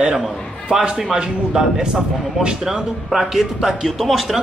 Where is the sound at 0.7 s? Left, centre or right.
Centre.